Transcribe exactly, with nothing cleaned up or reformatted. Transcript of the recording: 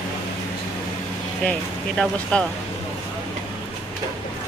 Okay, hindi daw gusto.